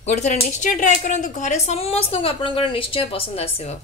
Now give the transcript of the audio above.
ଗୋଟେ ଥର ନିଶ୍ଚୟ ଟ୍ରାଏ କରନ୍ତୁ, ଘରେ ସମସ୍ତଙ୍କୁ ଆପଣଙ୍କର ନିଶ୍ଚୟ ପସନ୍ଦ ଆସିବ।